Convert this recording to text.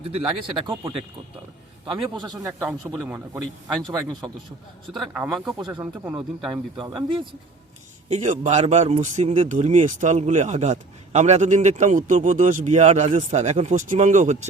যদি লাগে সেটাকেও প্রোটেক্ট করতে হবে। তো আমিও প্রশাসনের একটা অংশ বলে মনে করি, আইনসভার একজন সদস্য, সুতরাং আমাকেও প্রশাসনকে 15 দিন টাইম দিতে হবে, আমি দিয়েছি। এই যে বারবার মুসলিমদের ধর্মীয় স্থলগুলো আঘাত, আমরা এতদিন দেখতাম উত্তরপ্রদেশ, বিহার, রাজস্থান, এখন পশ্চিমবঙ্গেও হচ্ছে।